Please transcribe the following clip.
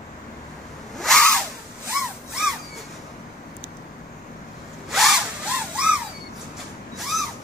(no speech)